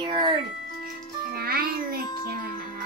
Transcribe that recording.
Can I lick your